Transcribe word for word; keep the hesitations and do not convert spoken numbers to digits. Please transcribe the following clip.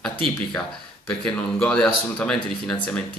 atipica perché non gode assolutamente di finanziamenti.